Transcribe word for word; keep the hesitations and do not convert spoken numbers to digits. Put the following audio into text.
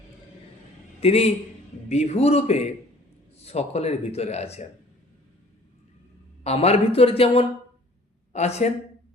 তিনি বিভুরূপে সকলের ভিতরে আছেন। আমার ভিতর যেমন আছেন।